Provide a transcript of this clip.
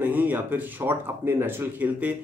नहीं, या फिर शॉट अपने नेचुरल खेलते।